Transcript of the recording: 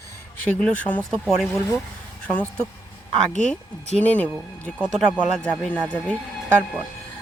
সেগুলো সমস্ত পরে বলবো, সমস্ত আগে জেনে নেব যে কতটা বলা যাবে না যাবে, তারপর।